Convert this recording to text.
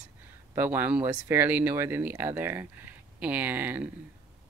But one was fairly newer than the other, and